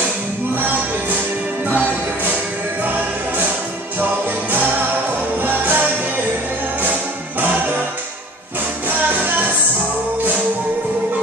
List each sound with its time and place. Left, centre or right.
1.7 s music: right
8.8 s music: right